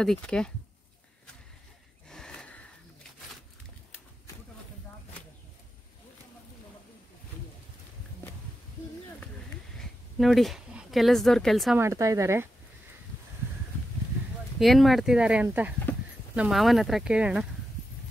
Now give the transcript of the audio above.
ಅದಕ್ಕೆ ನೋಡಿ ಕೆಲಸದವ್ರು ಕೆಲಸ ಮಾಡ್ತಾ ಇದ್ದಾರೆ. ಏನು ಮಾಡ್ತಿದ್ದಾರೆ ಅಂತ ನಮ್ಮ ಮಾವನ ಹತ್ರ ಕೇಳೋಣ.